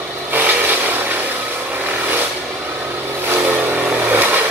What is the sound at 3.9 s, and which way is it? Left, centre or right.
Vehicle, right.